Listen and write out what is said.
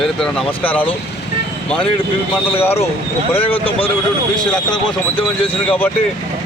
పేరు పేరు నమస్కారాలు. మహనీయుడు పివి మండల్ గారు ఒక ప్రయోగంతో మొదలుపెట్టి బీసీల హక్కుల కోసం ఉద్యమం చేసింది కాబట్టి.